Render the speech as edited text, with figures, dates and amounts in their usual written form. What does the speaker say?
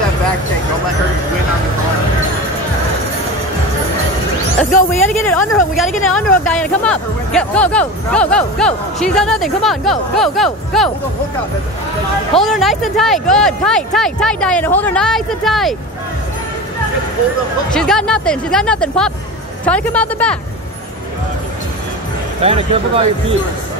That back take. Don't let her win on the arm. Let's go. We gotta get it underhook. We gotta get it underhook, Diana. Come up. Go, go, go, go, go, go. She's got nothing. Come on. Go, go, go, go. Hold her nice and tight. Good. Tight, tight, tight, Diana. Hold her nice and tight. She's got nothing. She's got nothing. Pop. Try to come out the back. Diana, careful about your feet.